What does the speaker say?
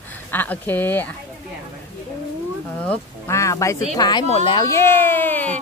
อ่ะโอเคอ่ะ มาใบสุดท้ายหมดแล้วเย้